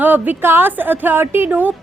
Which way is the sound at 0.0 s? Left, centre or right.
Right.